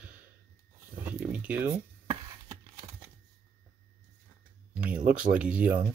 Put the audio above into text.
So here we go. I mean, it looks like he's young.